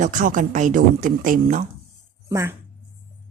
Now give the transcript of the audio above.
แล้วเข้ากันไปโดนเต็มๆเนาะ มา